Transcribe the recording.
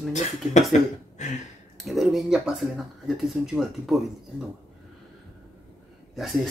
Niños y que me dice, a ver, ven, ya pásale, no, ya tienes un chingo de tiempo viniendo, güey. Le hace,